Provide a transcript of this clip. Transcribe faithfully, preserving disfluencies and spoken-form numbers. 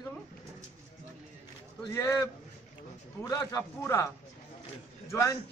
तो ये पूरा का पूरा ज्वाइंट।